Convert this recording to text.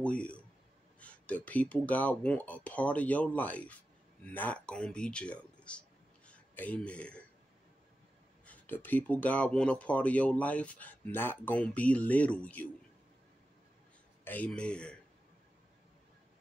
Will. The people God want a part of your life not going to be jealous. Amen. The people God want a part of your life not going to belittle you. Amen.